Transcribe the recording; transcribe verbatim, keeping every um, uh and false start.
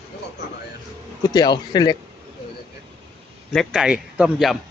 ก๋วยเตี๋ยวเส้นเล็ก เล็กไก่ต้มยำ